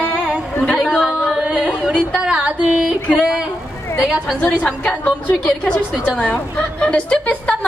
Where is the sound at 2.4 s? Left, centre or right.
Right.